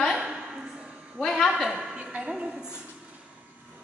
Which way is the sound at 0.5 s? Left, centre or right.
Centre.